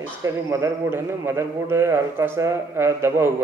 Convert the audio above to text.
इसका जो मदरबोर्ड है ना, मदरबोर्ड हल्का सा दबा हुआ।